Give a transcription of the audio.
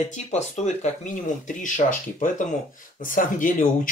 Типа стоит как минимум 3 шашки, поэтому на самом деле.